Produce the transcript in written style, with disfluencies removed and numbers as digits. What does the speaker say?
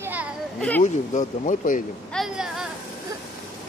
Не будем, да, домой поедем? Ага.